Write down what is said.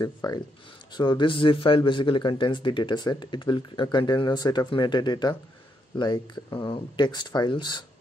Zip file. So this zip file basically contains the dataset. It will contain a set of metadata like text files.